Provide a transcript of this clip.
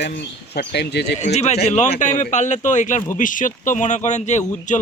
Short time যে যে জি ভাই, জি, লং টাইমে পারলে তো এগুলার ভবিষ্যৎ তো মনে করেন যে উজ্জ্বল।